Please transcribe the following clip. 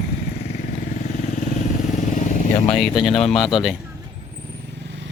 Yan, makikita nyo naman mga tol eh.